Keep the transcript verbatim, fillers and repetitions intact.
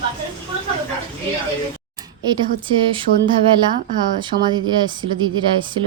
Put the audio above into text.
এটা হচ্ছে সন্ধ্যাবেলা, সোমা দিদিরা এসেছিলো, দিদিরা এসেছিলো।